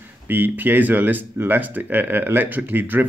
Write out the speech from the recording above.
be piezoelectrically driven.